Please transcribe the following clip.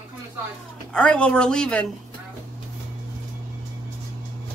All right, well, we're leaving.